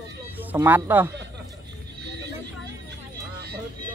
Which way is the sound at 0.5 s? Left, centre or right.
Centre.